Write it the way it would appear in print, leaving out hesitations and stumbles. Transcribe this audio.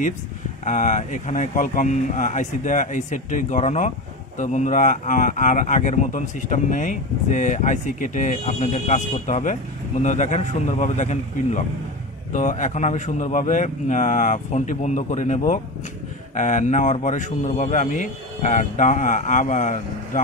Tips. এখানে Qualcomm আইসি দেওয়া এই সেটটি গড়ানো। তো বন্ধুরা, আর আগের মতন সিস্টেম নেই যে আইসি কেটে আপনাদের কাজ করতে হবে। বন্ধুরা দেখেন সুন্দরভাবে দেখেন পিন লক। তো এখন আমি সুন্দরভাবে ফোনটি বন্ধ করে নেব। নেওয়ার পরে সুন্দরভাবে আমি।